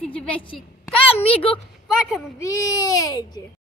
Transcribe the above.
Se divertir comigo, foca no vídeo.